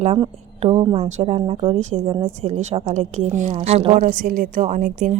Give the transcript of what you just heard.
একটু মাংস রান্না করি, সেজন্য ছেলে সকালে গিয়ে নিয়ে আসলো। আর বড় ছেলে তো অনেকদিন।